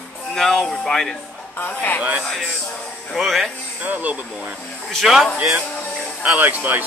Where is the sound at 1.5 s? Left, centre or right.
Left.